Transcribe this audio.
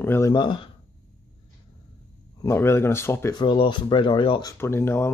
Really matter. I'm not really going to swap it for a loaf of bread or a Yorkshire pudding now, am